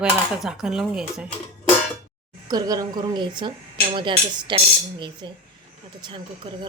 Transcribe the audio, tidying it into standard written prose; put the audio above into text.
आता झाकण लावून घ्यायचं आहे. कुकर गरम करून घ्यायचं, त्यामध्ये आता स्टँड ठेवून घ्यायचं आहे. आता छान कुकर गरम.